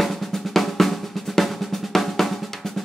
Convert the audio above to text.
(no speech)